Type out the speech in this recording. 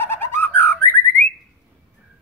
(no speech)